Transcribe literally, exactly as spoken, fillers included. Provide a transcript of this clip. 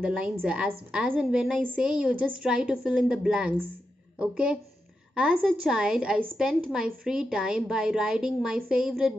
The lines as as and when I say, you just try to fill in the blanks. Okay. As a child, I spent my free time by riding my favorite.